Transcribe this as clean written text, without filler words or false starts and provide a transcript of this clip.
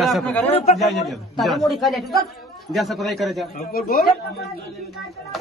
जा, जा, जा। तारे मोड़ी कर ले। जा, सफाई करे जा।